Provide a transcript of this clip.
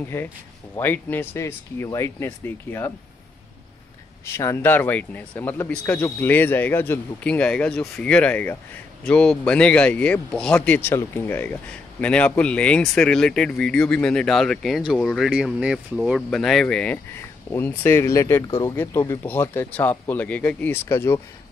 है, वाइटनेस है इसकी, ये वाइटनेस देखिए आप, शानदार वाइटनेस है। मतलब इसका जो ग्लेज आएगा, जो लुकिंग आएगा, जो फिगर आएगा, जो बनेगा, ये बहुत ही अच्छा लुकिंग आएगा। मैंने आपको लेइंग से रिलेटेड वीडियो भी मैंने डाल रखे हैं, जो ऑलरेडी हमने फ्लोर बनाए हुए हैं, उनसे रिलेटेड करोगे तो भी बहुत अच्छा आपको लगेगा कि इसका जो